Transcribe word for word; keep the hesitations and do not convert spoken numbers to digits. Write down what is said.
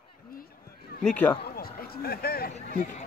Niek, ja. Niek.